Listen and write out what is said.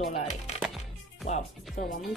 Wow. So, vamos.